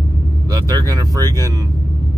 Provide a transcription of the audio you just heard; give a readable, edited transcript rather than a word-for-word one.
That they're gonna friggin'